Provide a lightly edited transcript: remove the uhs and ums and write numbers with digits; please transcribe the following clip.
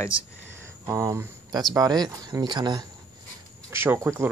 That's about it. Let me kind of show a quick little